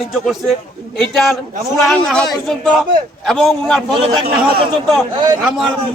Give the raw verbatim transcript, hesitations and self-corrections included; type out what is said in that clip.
বাণিজ্য করছে, এটার সুরাহা না হওয়া পর্যন্ত এবং উনার পদত্যাগ না হওয়া পর্যন্ত আমার।